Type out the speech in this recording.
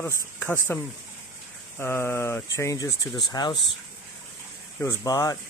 Custom changes to this house. It was bought.